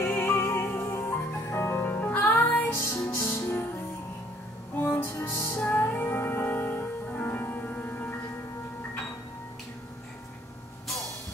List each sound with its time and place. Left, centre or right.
0.0 s music: left
4.9 s music: left